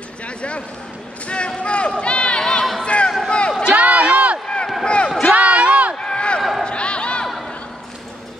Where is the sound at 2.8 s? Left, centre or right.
Left.